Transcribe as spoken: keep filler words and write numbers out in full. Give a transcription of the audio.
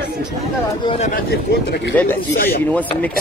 أنا بعتي contre. الا بعتي الشينوا نسميك.